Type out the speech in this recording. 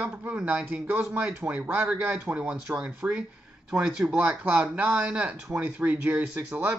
Jumperpoo, 19 Ghostmite, 20 Rider Guy, 21 Strong and Free, 22 Black Cloud 9, 23 Jerry 611,